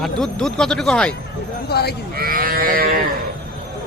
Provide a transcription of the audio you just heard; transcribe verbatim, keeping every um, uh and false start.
আর দুধ দুধ কতটুকু হয়? দুধ আড়াই কেজি।